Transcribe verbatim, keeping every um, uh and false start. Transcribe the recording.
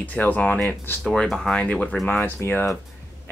Details on it, the story behind it, what it reminds me of.